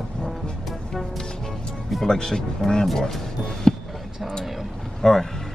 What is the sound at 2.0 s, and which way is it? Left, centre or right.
Speech, centre.